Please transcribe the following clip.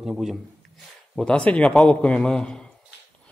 Не будем. Вот, а с этими опалубками мы